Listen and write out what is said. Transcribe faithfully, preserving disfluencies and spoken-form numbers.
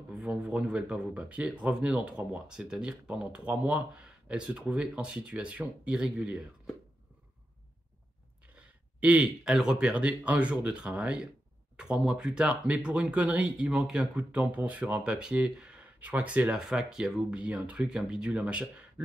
On ne vous renouvelle pas vos papiers, revenez dans trois mois. C'est-à-dire que pendant trois mois, elle se trouvait en situation irrégulière. Et elle reperdait un jour de travail trois mois plus tard. Mais pour une connerie, il manquait un coup de tampon sur un papier. Je crois que c'est la fac qui avait oublié un truc, un bidule, un machin.